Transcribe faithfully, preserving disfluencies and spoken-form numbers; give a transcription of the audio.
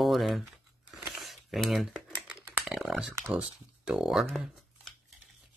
And bring in, and let's close the door.